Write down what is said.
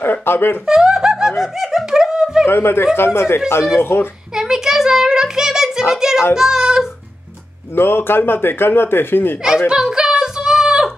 A ver, a ver. Cálmate, cálmate, a lo mejor. En mi casa de Brookhaven se metieron todos. No, cálmate, cálmate, Fini. A ver. ¡Esponjoso!